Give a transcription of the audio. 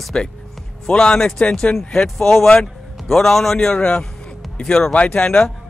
Aspect. Full arm extension, head forward, go down on your, if you're a right-hander.